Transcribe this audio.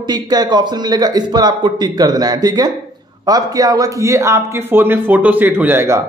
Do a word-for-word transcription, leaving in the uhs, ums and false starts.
टिक का एक ऑप्शन मिलेगा, इस पर आपको टिक कर देना है, ठीक है। अब क्या होगा कि ये आपके फोन में फोटो सेट हो जाएगा।